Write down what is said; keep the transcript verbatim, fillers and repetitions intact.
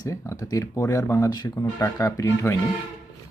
অর্থাৎ এরপরে আর বাংলাদেশে কোনো টাকা প্রিন্ট হয়নি।